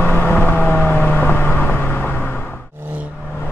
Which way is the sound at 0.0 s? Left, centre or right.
Left.